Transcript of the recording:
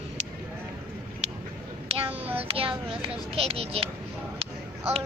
Yalnız yavrusuz kedicik.